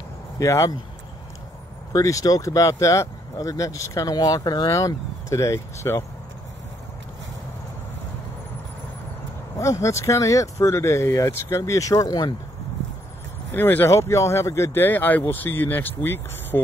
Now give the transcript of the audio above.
Yeah, I'm pretty stoked about that. Other than that, just kind of walking around today. So, well, that's kind of it for today. It's going to be a short one. Anyways, I hope you all have a good day. I will see you next week for